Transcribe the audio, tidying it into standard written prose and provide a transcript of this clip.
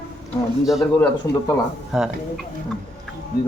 হ্যাঁ, দুই দাঁতের গরু এত সুন্দর তলা। হ্যাঁ। দুই।